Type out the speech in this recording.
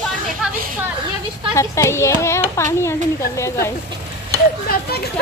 छत्ता ये है और पानी यहाँ से निकल रहा है गाइस।